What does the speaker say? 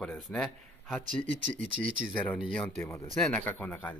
これですね。8111024というものですね。中こんな感じ。